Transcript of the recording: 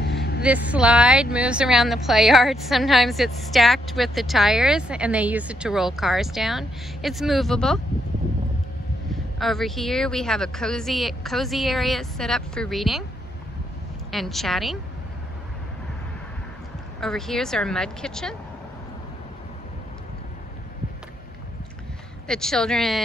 This slide moves around the play yard. Sometimes it's stacked with the tires and they use it to roll cars down. It's movable. Over here we have a cozy area set up for reading and chatting. Over here's our mud kitchen. The children